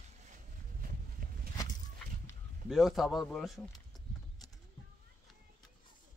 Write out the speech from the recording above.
بیا تا بعد برو شو.